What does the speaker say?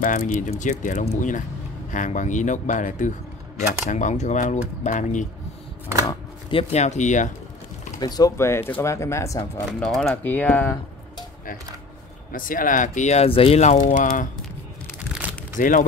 30.000 cho một chiếc tỉa lông mũi như này, hàng bằng inox 304, đẹp sáng bóng cho các bác luôn, 30.000. Đó. Tiếp theo thì bên shop về cho các bác cái mã sản phẩm đó là cái này, nó sẽ là cái giấy lau.